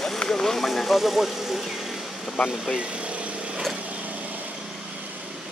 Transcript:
មិញណា បានមួយពីរ។